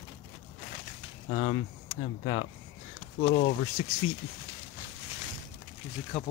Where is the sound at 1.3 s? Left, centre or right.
Left.